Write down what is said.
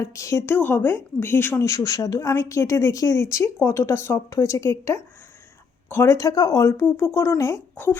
খেতেও হবে ভীষণই সুস্বাদু। আমি কেটে দেখিয়ে দিচ্ছি কতটা সফট হয়েছে কেকটা। ঘরে থাকা অল্প উপকরণে খুব